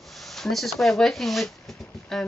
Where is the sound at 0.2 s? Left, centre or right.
Centre.